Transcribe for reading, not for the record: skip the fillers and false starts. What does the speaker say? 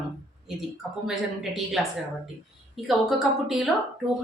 ఇది cup measurement tea glass కాబట్టి. ఇక ఒక కప్పు టీలో 200.